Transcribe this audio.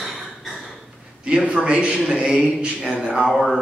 The information age and our